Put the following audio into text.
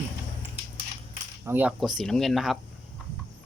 ลองหยอดกรดสีน้ำเงินนะครับ